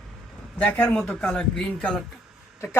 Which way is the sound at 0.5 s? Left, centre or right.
Left.